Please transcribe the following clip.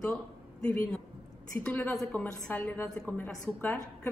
Divino. Si tú le das de comer sal, le das de comer azúcar.